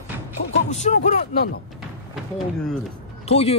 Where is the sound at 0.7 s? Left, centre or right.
Left.